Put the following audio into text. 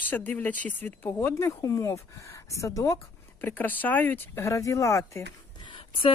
Дивлячись від погодних умов, садок прикрашають гравілати. Це